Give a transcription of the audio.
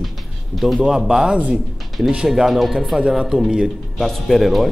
Então dou a base para ele chegar, não, eu quero fazer anatomia para super-herói.